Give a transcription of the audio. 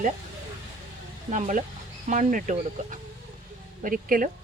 നമ്മൾ മണ്ണിട്ട് കൊടുക്കുക. ഒരിക്കലും.